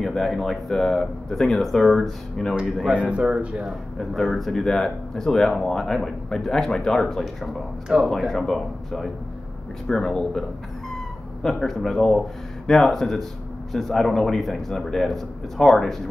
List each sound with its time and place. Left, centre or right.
0.0 s speech: centre
2.9 s speech: centre
3.6 s speech: centre
7.9 s speech: centre
8.3 s speech: centre
11.4 s speech: centre